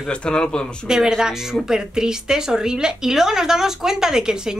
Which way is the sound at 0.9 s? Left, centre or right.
Centre.